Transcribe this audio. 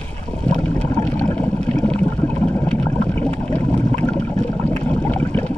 (no speech)